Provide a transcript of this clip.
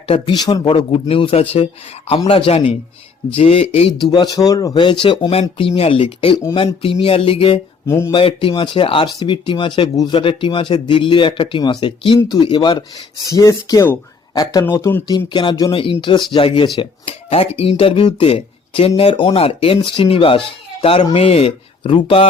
একটা ভীষণ বড় গুড নিউজ আছে। আমরা জানি যে এই 2 বছর হয়েছে woman premier league. এই ওম্যান প্রিমিয়ার লিগে মুম্বাইয়ের টিম আছে, আরসিবির টিম আছে, গুজরাটের টিম আছে, দিল্লির একটা টিম আছে। কিন্তু এবার সিএসকেও একটা নতুন টিম কেনার জন্য ইন্টারেস্ট জাগিয়েছে। এক ইন্টারভিউতে চেন্নাইয়ের ওনার এন শ্রীনিবাস তার মেয়ে রূপা।